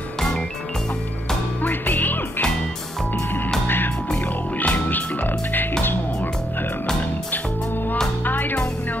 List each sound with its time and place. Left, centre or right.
1.6 s music: left
3.6 s music: left
8.3 s music: left